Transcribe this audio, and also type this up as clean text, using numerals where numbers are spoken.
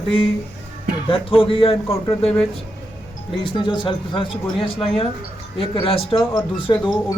دی ڈیتھ ہو گئی ہے انکاؤنٹر دے وچ۔ پولیس نے جو سیلف ڈیفنس چ گولیاں چلائیاں، اک اریسٹ آ اور دوسرے دو اوہ۔